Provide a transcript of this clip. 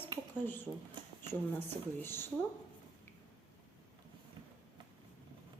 Покажу, що у нас вийшло.